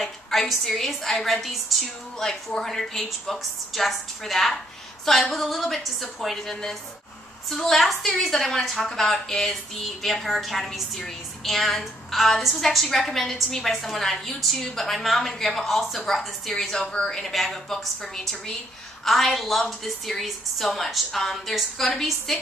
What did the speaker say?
Like, are you serious? I read these two like 400-page books just for that. So I was a little bit disappointed in this. So the last series that I want to talk about is the Vampire Academy series, and this was actually recommended to me by someone on YouTube, but my mom and grandma also brought this series over in a bag of books for me to read. I loved this series so much. There's going to be 6